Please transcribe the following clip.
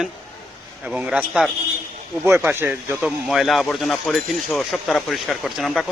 এবং রাস্তার উভয় পাশে যত ময়লা আবর্জনা, পলিথিন সহ সব তারা পরিষ্কার করছেন। আমরা।